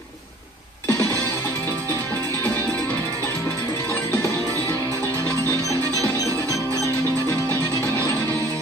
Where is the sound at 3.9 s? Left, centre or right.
Left.